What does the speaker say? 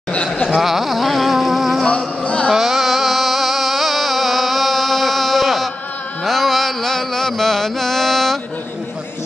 Na wala lamana.